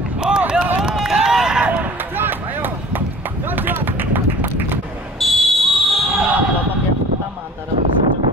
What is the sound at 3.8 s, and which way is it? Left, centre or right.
Run, right.